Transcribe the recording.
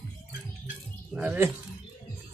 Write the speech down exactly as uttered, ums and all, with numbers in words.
अरे।